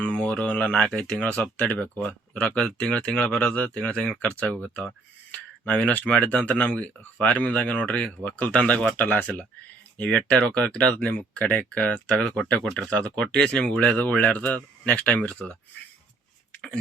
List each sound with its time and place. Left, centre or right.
0.0 s a sound: centre
1.2 s speech: left
10.9 s speech: left